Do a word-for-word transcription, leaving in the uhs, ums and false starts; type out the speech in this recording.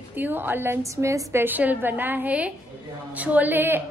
हूँ और लंच में स्पेशल बना है छोले।